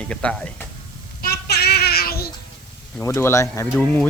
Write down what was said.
กระต่าย กระต่าย หนูมาดูอะไรไหนไปดูงู